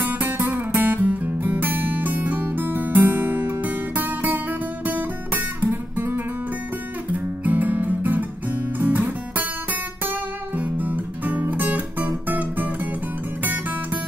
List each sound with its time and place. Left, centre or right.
0.0 s music: right
7.1 s guitar: right
13.4 s music: right